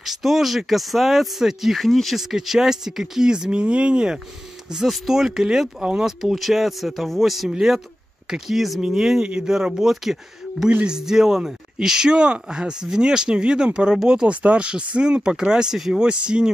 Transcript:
Что же касается технической части, какие изменения за столько лет, а у нас получается это 8 лет, какие изменения и доработки были сделаны. Еще с внешним видом поработал старший сын, покрасив его синим.